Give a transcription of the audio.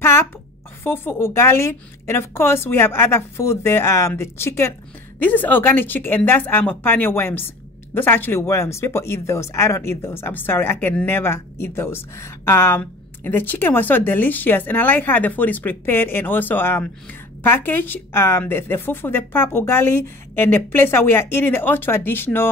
Pap, fufu, ugali, and of course we have other food there. The chicken. This is organic chicken, and that's mopane worms. Those are actually worms. People eat those. I don't eat those. I'm sorry. I can never eat those. And the chicken was so delicious, and I like how the food is prepared and also packaged. The fufu, the pap, ugali, and the place that we are eating, they're all traditional.